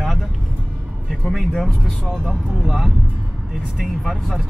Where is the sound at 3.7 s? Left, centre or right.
Centre.